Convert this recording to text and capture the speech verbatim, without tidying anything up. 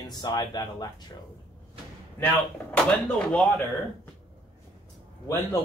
Inside that electrode. Now, when the water, when the